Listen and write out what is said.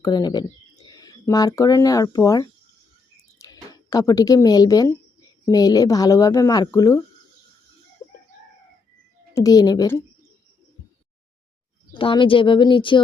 করে নেবেন। মার্ক করে নেওয়ার পর কাপড়টিকে মেলবেন, মেলে ভালোভাবে মার্কগুলো দিয়ে নেবেন। তো আমি যেভাবে নিচ্ছি।